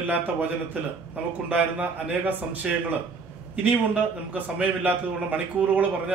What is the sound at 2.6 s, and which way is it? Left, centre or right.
Speech, centre.